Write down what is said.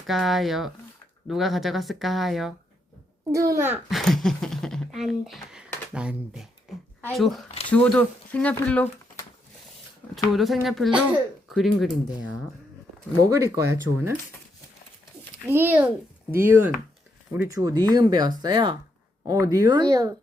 까요? 누가 가져갔을까요? 누나. 안 돼. 난데. 아이고. 주호도 색연필로 그림 그린대요. 뭐 그릴 거야, 주호는? 니은. 니은. 우리 주호 니은 배웠어요? 어, 니은? 니은.